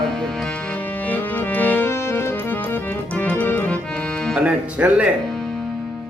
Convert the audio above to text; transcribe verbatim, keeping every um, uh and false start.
અને છેલ્લે.